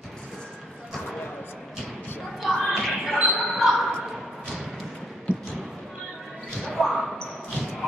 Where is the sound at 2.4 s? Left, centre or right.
Centre.